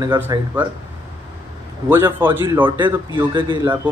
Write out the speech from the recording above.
नगर side पर। वो जब फौजी लौटे तो पीओके के इलाकों।